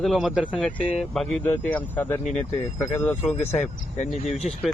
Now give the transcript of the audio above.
माजलगाव मतदारसंघाचे भाग्यविधाते आमचे आदरणीय नेते प्रकाशदादा सोळंके साहेब यांनी जे विशेष प्रयत्न.